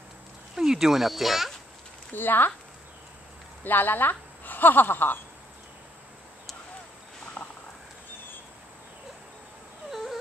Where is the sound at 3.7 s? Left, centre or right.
Left.